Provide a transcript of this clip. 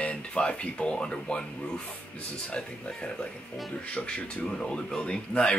And 5 people under one roof. This is, I think, like kind of like an older structure too, an older building. Not